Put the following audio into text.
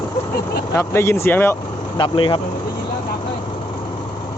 ครับได้ยินเสียงแล้ว ดับเลยครับ ได้ยินแล้วดับเลย